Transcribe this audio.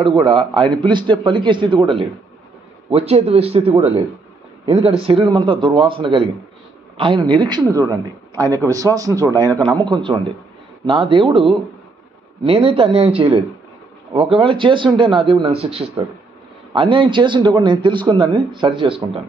కూడా ఆయన పిలిస్తే పలికే స్థితి కూడా లేదు, వచ్చే స్థితి కూడా లేదు. ఎందుకంటే శరీరం అంతా దుర్వాసన కలిగింది. ఆయన నిరీక్షణ చూడండి, ఆయన యొక్క విశ్వాసం చూడండి, ఆయన యొక్క నమ్మకం చూడండి. నా దేవుడు, నేనైతే అన్యాయం చేయలేదు, ఒకవేళ చేస్తుంటే నా దేవుడు నన్ను శిక్షిస్తాడు, అన్యాయం చేస్తుంటే కూడా నేను తెలుసుకుని దాన్ని సరి చేసుకుంటాను.